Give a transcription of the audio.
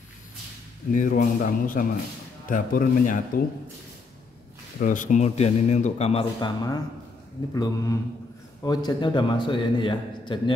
Ini ruang tamu sama dapur menyatu. Terus kemudian ini untuk kamar utama. Ini belum, oh catnya udah masuk ya ini ya. Catnya.